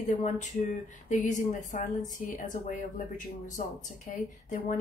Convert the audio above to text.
They're using their silence here as a way of leveraging results, okay? They're wanting